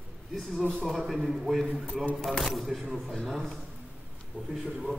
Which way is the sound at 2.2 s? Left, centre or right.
Centre.